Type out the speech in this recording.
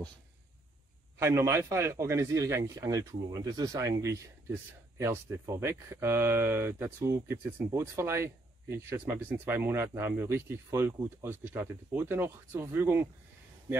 Im Normalfall organisiere ich eigentlich Angeltouren. Das ist eigentlich das Erste vorweg. Dazu gibt es jetzt einen Bootsverleih. Ich schätze mal, bis in 2 Monaten haben wir richtig voll gut ausgestattete Boote noch zur Verfügung. Mehr